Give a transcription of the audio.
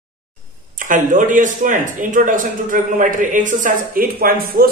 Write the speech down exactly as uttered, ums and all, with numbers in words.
Hello dear students, introduction to trigonometry exercise eight point four.